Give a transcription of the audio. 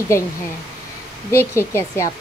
गई हैं। देखिए कैसे आप।